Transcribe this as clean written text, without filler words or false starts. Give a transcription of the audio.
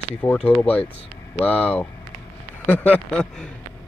64 total bites. Wow.